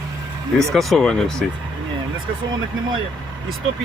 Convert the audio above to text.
І скасовані всі. Ні, не скасованих немає. І 150.